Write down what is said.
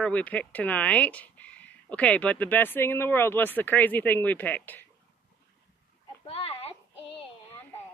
We picked tonight. Okay, but the best thing in the world was the crazy thing we picked. A bus and